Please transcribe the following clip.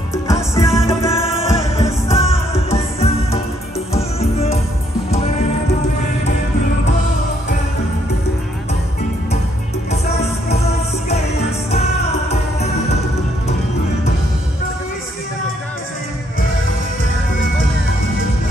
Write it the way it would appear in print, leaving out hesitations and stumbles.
Hacia lo que está. Esas cosas que ya saben, no quisiera que se.